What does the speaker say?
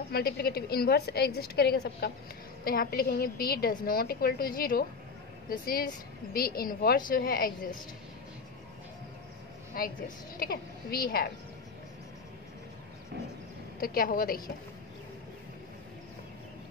Multiplicative inverse exist करेगा सबका। तो यहाँ पे लिखेंगे b does not equal to 0, this is b inverse जो है एग्जिस्ट, ठीक है, we have. तो क्या होगा देखिए।